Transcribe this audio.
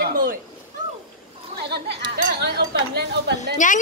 10. Lại gần đấy à? Các bạn ơi, open lên, open lên. Nhanh.